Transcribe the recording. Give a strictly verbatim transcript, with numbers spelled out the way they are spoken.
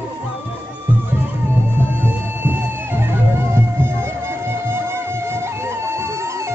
(no speech)